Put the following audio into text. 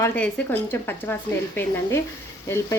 Salt వేసి కొంచెం పచ్చివాసన వెళ్ళిపోయిందండి. వెళ్ళిపోయి.